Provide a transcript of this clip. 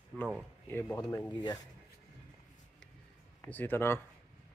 No, ये बहुत महंगी है। इसी तरह।